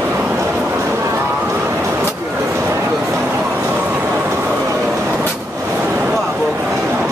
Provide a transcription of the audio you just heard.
啊，我就是吼，我也无去。